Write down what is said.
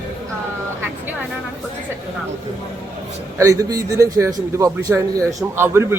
Actually വയനാടാണ്, കൊച്ചി സെറ്റിൽഡാണ്. അല്ല, ഇതിപ്പോ ഇതിന് ശേഷം, ഇത് പബ്ലിഷ് ആയതിനു ശേഷം അവർ.